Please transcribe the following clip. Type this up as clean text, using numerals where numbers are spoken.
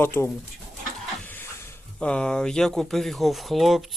Тому. Я купив його в хлопця.